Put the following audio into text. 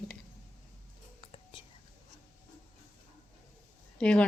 ఇదిగోండి.